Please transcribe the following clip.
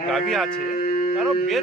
গাভী আছে তারাও বের।